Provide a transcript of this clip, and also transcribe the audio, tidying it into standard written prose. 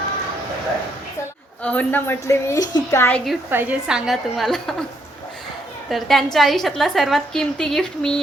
अहोंना म्हटले मी, काय गिफ्ट पाहिजे सांगा तुम्हाला. तर त्यांच्या आयुष्यातला सर्वात किमती गिफ्ट मी.